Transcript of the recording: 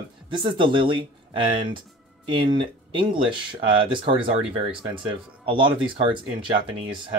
This is the Lily, and in English, this card is already very expensive. A lot of these cards in Japanese